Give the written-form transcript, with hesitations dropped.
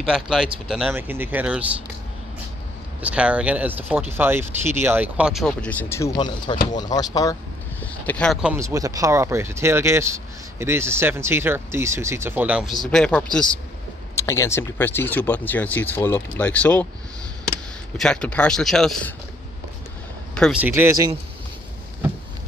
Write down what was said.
Backlights with dynamic indicators. This car again is the 45 TDI Quattro, producing 231 horsepower. The car comes with a power operated tailgate. It is a 7-seater. These two seats are fold down for display purposes. Again, simply press these two buttons here and seats fold up like so. Retractable parcel shelf, privacy glazing.